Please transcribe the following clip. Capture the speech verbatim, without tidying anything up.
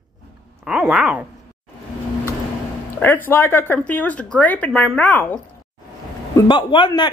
Oh, wow. It's like a confused grape in my mouth, but one that